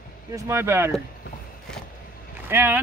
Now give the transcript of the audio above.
Here's my battery. And